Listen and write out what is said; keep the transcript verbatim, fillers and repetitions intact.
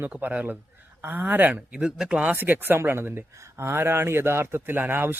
എന്നൊക്കെ പറയാറുള്ളത്. ആരാണ് ഇത്? ഇത് ക്ലാസിക് എക്സാമ്പിൾ ആണ് ഇതിന്റെ. ആരാണ് യഥാർത്ഥത്തിൽ അനാവശ്യ